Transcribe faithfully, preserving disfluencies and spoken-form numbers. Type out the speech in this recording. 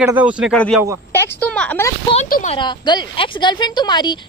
था, उसने कर दिया होगा। टेक्स्ट तुम मतलब फोन तुम्हारा, girl ex girlfriend तुम्हारी।